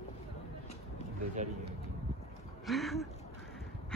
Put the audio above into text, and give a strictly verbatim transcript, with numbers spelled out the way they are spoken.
내 자리.